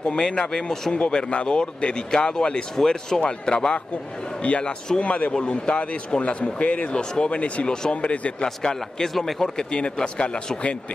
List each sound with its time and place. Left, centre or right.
0.2 s speech: centre
2.7 s a man's voice: centre
3.2 s a man's voice: left
6.9 s speech: left
7.2 s a man's voice: left
7.6 s a man's voice: centre
7.9 s speech: left
8.6 s a man's voice: centre
9.7 s speech: left